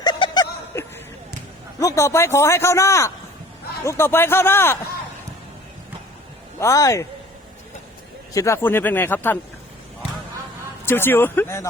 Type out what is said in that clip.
ลูกต่อไปขอให้เข้าหน้า ลูกต่อไปเข้าหน้า ไป คิดว่าคู่นี้เป็นไงครับท่าน ชิวๆ แน่นอน.